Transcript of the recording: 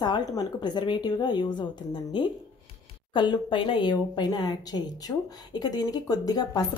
Salt మనకు ప్రిజర్వేటివ్గా use అవుతుందండి. కల్లుప్పైనా ఏ ఉప్పైనా add చేయొచ్చు. ఇక దీనికి కొద్దిగా పసుపు.